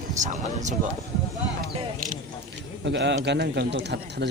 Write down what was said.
ꯁꯥꯡꯃꯜꯂꯁꯨꯀꯣ꯫ Ga nang ꯀꯩꯅꯣ ꯊꯥꯗ꯫